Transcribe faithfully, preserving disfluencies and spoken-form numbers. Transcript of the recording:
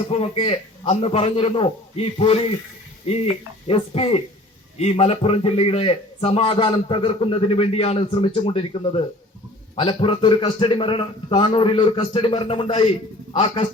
ഒക്കെ അന്ന് പറഞ്ഞിരുന്നു, ഈ പോലീസ്, ഈ എസ് പി ഈ മലപ്പുറം ജില്ലയുടെ സമാധാനം തകർക്കുന്നതിന് വേണ്ടിയാണ് ശ്രമിച്ചുകൊണ്ടിരിക്കുന്നത്. മലപ്പുറത്ത് ഒരു കസ്റ്റഡി മരണം, താനൂരിൽ ഒരു കസ്റ്റഡി മരണമുണ്ടായി. ആ.